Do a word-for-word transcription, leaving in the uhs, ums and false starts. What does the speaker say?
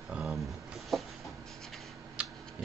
Um,